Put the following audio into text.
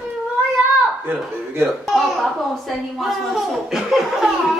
Get up, baby, get up. Oh, Papa said he wants one too.